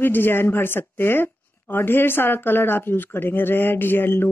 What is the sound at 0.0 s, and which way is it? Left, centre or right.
A woman's voice, left.